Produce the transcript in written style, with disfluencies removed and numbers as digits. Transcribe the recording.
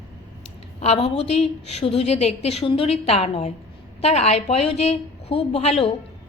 আভাবতী শুধু যে দেখতে সুন্দরী তা নয়, তার আয়পয়ও যে খুব ভালো।